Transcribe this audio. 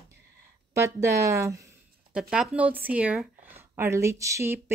But the top notes here are lychee,